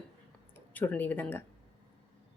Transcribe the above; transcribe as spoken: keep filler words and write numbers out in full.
చూడండి ఈ విధంగా.